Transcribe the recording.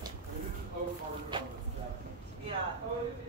This is oak hardwood on the steps. Yeah. Oh, it is.